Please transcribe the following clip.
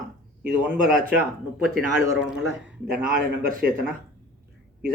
இது 9 ஆச்சா? 34 வரணும்ல. இந்த 4 நம்பர் சேர்த்தனா.